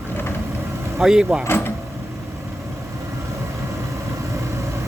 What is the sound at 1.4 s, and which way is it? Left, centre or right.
Vehicle, left.